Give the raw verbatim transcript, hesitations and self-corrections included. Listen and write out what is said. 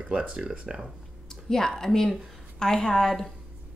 Let's do this now. Yeah, I mean, I had.